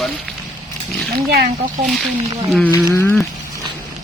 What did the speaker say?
น้ำยางก็ข้นขึ้นด้วย อืม